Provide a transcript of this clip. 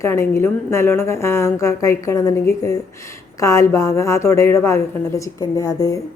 ആണെങ്കിലും നല്ലോണം കഴിക്കുകയാണെന്നുണ്ടെങ്കിൽ കാൽ ഭാഗം, ആ തുടയുടെ ഭാഗമൊക്കെ ഉണ്ടല്ലോ ചിക്കന്റെ, അത്.